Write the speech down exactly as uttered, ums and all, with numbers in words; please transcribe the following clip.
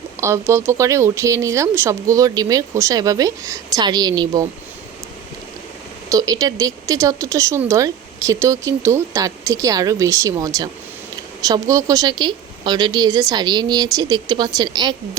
অল্প অল্প করে উঠিয়ে নিলাম। সবগুলো ডিমের খোসা এভাবে ছাড়িয়ে নিব। তো এটা দেখতে যতটা সুন্দর, খেতেও কিন্তু তার থেকে আরও বেশি মজা। সবগুলো খোসাকেই অলরেডি এই যে ছাড়িয়ে নিয়েছি, দেখতে পাচ্ছেন একদম।